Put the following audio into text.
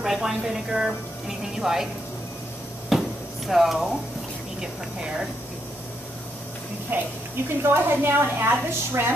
Red wine vinegar, anything you like. So let me get prepared. Okay, you can go ahead now and add the shrimp.